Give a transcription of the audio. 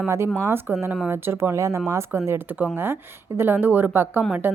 இந்த மாதிரி மாஸ்க் வந்து நம்ம வச்சுருப்போம் இல்லையா, அந்த மாஸ்க் வந்து எடுத்துக்கோங்க. இதில் வந்து ஒரு பக்கம் மட்டும்.